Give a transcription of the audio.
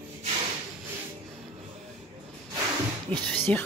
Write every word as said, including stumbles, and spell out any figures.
Из всех.